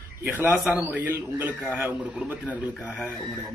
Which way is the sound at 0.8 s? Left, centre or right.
Right.